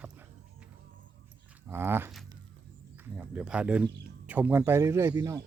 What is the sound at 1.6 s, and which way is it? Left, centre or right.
Speech, centre.